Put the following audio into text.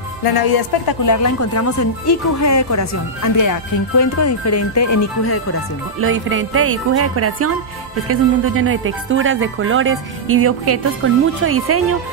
La Navidad espectacular la encontramos en IQG Decoración. Andrea, ¿qué encuentro diferente en IQG Decoración? Lo diferente de IQG Decoración es que es un mundo lleno de texturas, de colores y de objetos con mucho diseño.